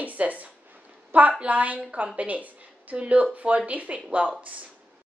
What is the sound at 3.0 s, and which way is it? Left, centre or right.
Speech, right.